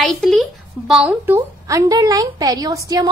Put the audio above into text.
Tightly bound to underlying periosteum.